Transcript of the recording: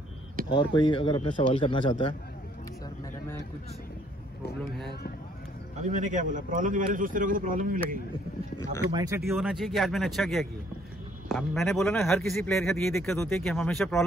और कोई अगर अपने सवाल करना चाहता है? सर, मेरे में कुछ प्रॉब्लम है। अभी मैंने क्या बोला, प्रॉब्लम के बारे में सोचते रहोगे तो प्रॉब्लम ही लगेगी। आपको माइंडसेट ये होना चाहिए कि आज मैंने अच्छा क्या किया। मैंने बोला ना, हर किसी प्लेयर के साथ यही दिक्कत होती है कि हम हमेशा प्रॉब्लम।